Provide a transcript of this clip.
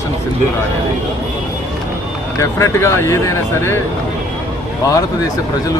సింధూర అనేది డెఫినెట్గా ఏదైనా సరే భారతదేశ ప్రజలు.